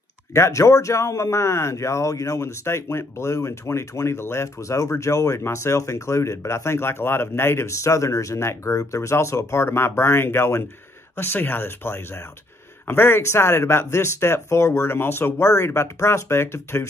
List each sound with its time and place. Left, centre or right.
0.3 s speech: left